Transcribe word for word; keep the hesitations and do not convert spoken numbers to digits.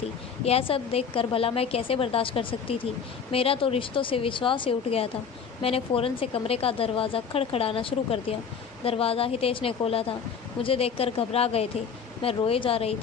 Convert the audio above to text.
थी। यह सब देखकर भला मैं कैसे बर्दाश्त कर सकती थी। मेरा तो रिश्तों से विश्वास ही उठ गया था। मैंने फ़ौरन से कमरे का दरवाज़ा खड़खड़ाना शुरू कर दिया। दरवाज़ा हितेश ने खोला था। मुझे देखकर घबरा गए थे। मैं रोए जा रही थी।